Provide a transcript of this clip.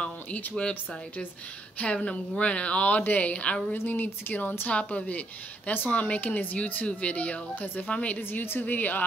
On each website, just having them running all day. I really need to get on top of it. That's why I'm making this YouTube video, because if I make this YouTube video,